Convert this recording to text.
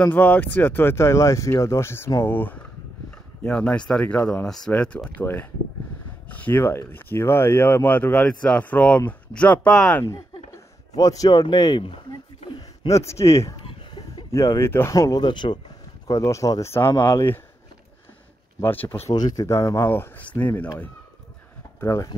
Dva akcija, to je taj life i evo došli smo u jedan od najstarijih gradova na svetu, a to je Hiva ili Kiva, i evo je moja drugarica from Japan. What's your name? Natsuki. Natsuki. Ja, vidite ovu ludaču koja je došla ovde sama, ali bar će poslužiti da me malo snimi na ovaj prelepi.